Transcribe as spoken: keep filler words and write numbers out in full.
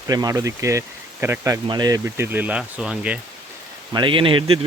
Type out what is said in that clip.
Spray ಮಾಡೋದಕ್ಕೆ ಕರೆಕ್ಟಾಗಿ ಮಳೆ ಬಿಟ್ಟಿರಲಿಲ್ಲ. ಸೊ ಹಾಗೆ ಮಳೆಗೇನೆ ಹಿಡ್ದಿದ್ವಿ.